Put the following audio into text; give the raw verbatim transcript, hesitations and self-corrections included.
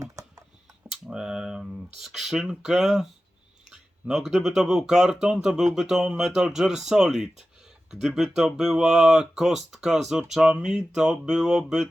Skrzynkę. No, gdyby to był karton, to byłby to Metal Gear Solid. Gdyby to była kostka z oczami, to byłoby